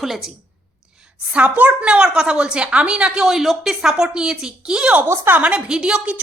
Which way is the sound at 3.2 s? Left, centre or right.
Centre.